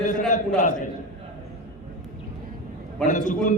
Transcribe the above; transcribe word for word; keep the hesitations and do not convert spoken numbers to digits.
सगळ्यात पुढे असायचे, पण चुकून.